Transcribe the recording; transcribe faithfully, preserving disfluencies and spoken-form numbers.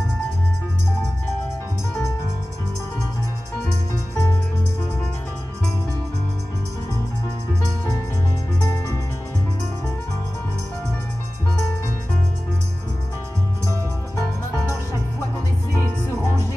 Maintenant, chaque fois qu'on essaie de se ranger.